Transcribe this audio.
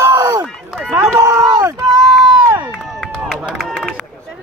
Come on!